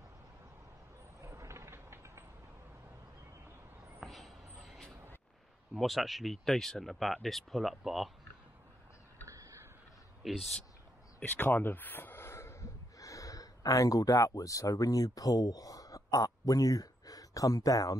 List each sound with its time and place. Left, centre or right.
1.2 s a sound: right
4.0 s a sound: centre
5.8 s speech: centre
9.2 s tick-tock: right
10.2 s speech: centre
11.1 s speech: left